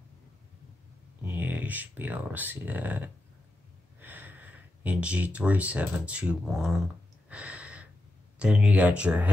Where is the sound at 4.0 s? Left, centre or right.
Centre.